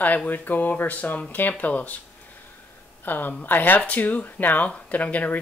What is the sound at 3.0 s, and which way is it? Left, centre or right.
A woman's voice, left.